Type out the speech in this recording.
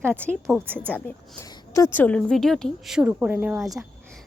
কাছেই পৌঁছে যাবে। তো চলুন ভিডিওটি শুরু করে নেওয়া যাক।